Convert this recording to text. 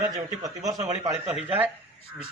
ଯେଉଁଠି ପ୍ରତିବର୍ଷ ଭଳି ପାଳିତ ହୋଇଯାଏ।